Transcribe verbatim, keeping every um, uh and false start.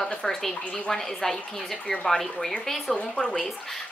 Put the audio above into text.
The First Aid Beauty one is that you can use it for your body or your face, so it won't go to waste.